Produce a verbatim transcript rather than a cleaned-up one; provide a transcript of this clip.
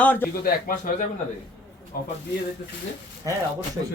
বিগত এক মাস হয়ে যাবে না রে, অফার দিয়ে যাইতেছে যে। হ্যাঁ, অবশ্যই।